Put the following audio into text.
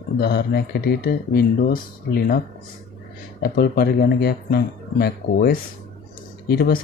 උදාහරණයක් හැටියට Windows, Linux, Apple පරිගණකයක් නම් Mac OS. ඊට පස්සේ.